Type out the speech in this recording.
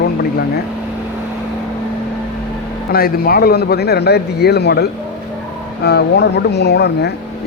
Loan பண்ணிக்கலாங்க. ஆனால் இது மாடல் வந்து பார்த்திங்கன்னா 2007 மாடல். ஓனர் மட்டும் 3 ஓனருங்க.